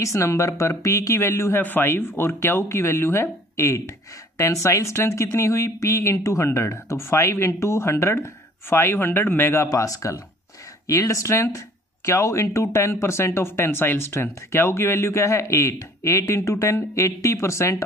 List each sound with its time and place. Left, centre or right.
0.0 s speech: left
1.6 s speech: left
9.7 s speech: left
11.1 s speech: left